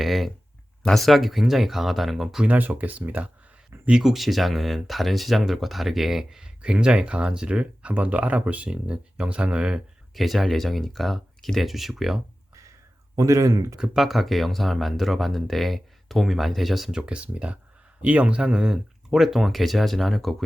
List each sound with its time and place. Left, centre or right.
0.0 s speech: centre
2.5 s speech: right
4.0 s speech: centre
10.2 s speech: centre
13.2 s speech: right
13.9 s speech: centre
16.9 s speech: right; by 20.3 s centre